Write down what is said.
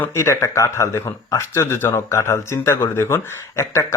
এটা একটা কাঁঠাল, দেখুন আশ্চর্যজনক কাঁঠাল। চিন্তা করে দেখুন, একটা।